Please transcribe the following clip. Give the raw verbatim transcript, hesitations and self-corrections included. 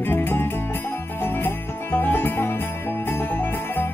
(no speech)